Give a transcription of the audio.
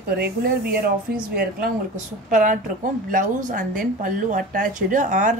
Regular wear, office வியருக்குலாம் உங்களுக்கு சூப்பராக இருக்கும். Blouse and then pallu attach. 6.